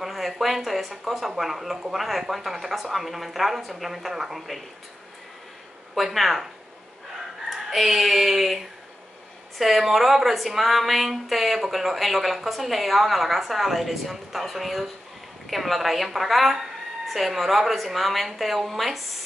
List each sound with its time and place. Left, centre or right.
0.0 s speech: centre
5.9 s speech: centre
7.4 s speech: centre